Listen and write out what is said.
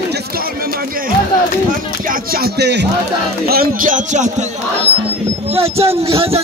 जिसको में मांगे हम क्या चाहते हैं, हम क्या चाहते हैं? ये जंग है।